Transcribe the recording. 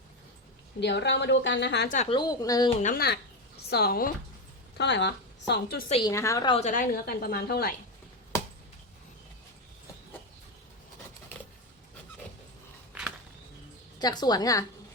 เดี๋ยวเรามาดูกันนะคะ จากลูกหนึ่งน้ำหนัก 2 เท่าไหร่วะ 2.4 นะคะ เราจะได้เนื้อกันประมาณเท่าไหร่ จากสวนค่ะ